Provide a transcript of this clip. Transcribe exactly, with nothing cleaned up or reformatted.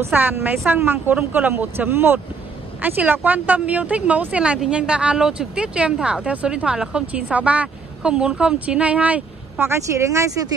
Sàn, máy xăng mang khối động cơ là một chấm một. Anh chị là quan tâm yêu thích mẫu xe này thì nhanh tay alo trực tiếp cho em Thảo theo số điện thoại là không chín sáu ba không bốn không chín hai hai, hoặc anh chị đến ngay siêu thị.